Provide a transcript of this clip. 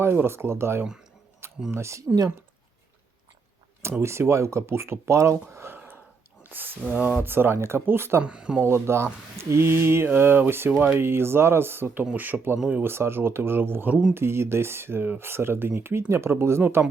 Розкладаю насіння, висіваю капусту Парл. Це рання капуста молода. І висіваю її зараз, тому що планую висаджувати вже в ґрунт її десь в середині квітня приблизно. Там.